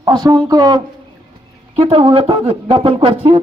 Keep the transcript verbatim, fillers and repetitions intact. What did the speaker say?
অসংখ্য কৃতজ্ঞতা জ্ঞাপন করছি।